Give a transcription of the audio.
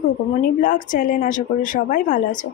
Khukumoni blog channel. আশা করি সবাই ভালো আছো।